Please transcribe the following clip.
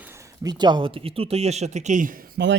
Відтягувати. І тут є ще такий маленький.